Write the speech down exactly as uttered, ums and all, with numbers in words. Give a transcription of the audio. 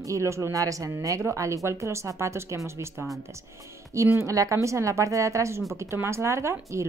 Y los lunares en negro, al igual que los zapatos que hemos visto antes. Y la camisa en la parte de atrás es un poquito más larga y